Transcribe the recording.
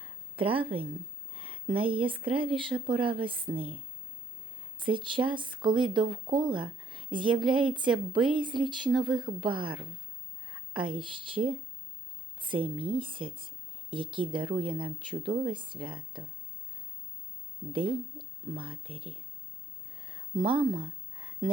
Травень – найяскравіша пора весни. Це час, коли довкола з'являється безліч нових барв. А іще це місяць, який дарує нам чудове свято – День Матері. Мама.